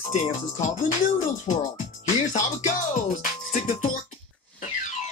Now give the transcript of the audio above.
Dance is called the noodle twirl. Here's how it goes. Stick the fork.